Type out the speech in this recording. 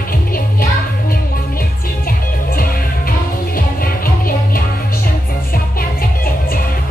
哎呀呀，扭来扭去恰恰，哎呀呀哎呀呀，上蹿下跳恰恰恰。